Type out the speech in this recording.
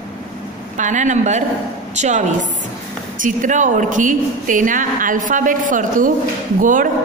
પાના નંબર 24. ચિત્ર ઓળખી તેના આલ્ફાબેટ ફરતું ગોળ.